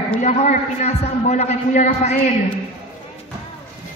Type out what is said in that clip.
Kuya Har, pinasa ang bola kay Kuya Rafael.